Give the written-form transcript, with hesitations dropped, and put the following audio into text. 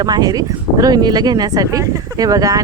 माहेरी रोहिणीला घेण्यासाठी. हे बघा.